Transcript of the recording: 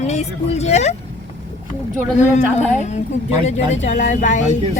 School যে খুব জোরে জোরে চালায়, খুব জোরে জোরে চালায় বাইক।